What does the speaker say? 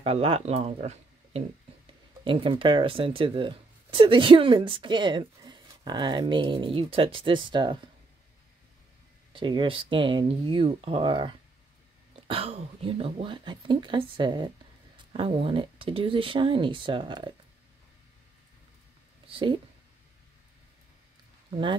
A lot longer in comparison to the human skin. I mean, you touch this stuff to your skin, you are, oh, you know what? I think I said I wanted to do the shiny side. See? Not.